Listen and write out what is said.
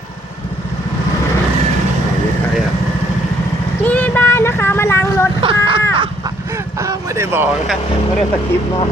นี่ใครอ่ะ นี่แม่บ้านนะคะมาล้างรถค่ะ อ้าวไม่ได้บอกนะไม่ได้สคริปต์เนาะ